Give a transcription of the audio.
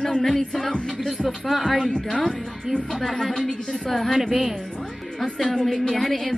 No need to know. Just for fun, are you dumb? You about 100 niggas just for 100 bands. I'm still make me 100.